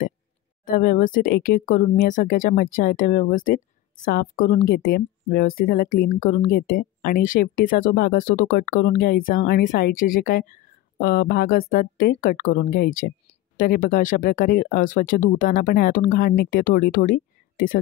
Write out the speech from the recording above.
आता व्यवस्थित एक एक करून मी या सगळ्या ज्या मच्छ्या आहेत त्या व्यवस्थित साफ करून घेते, व्यवस्थित ह्याला क्लीन करून घेते. आणि शेपटीचा जो भाग असतो तो कट करून घ्यायचा आणि साईडचे जे काय भाग असतात ते कट करून घ्यायचे. तर हे बघा, अशा प्रकारे स्वच्छ धुताना पण ह्यातून घाण निघते थोडी थोडी, ती.